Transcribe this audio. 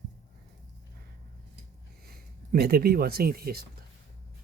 매듭이 완성이 되겠습니다.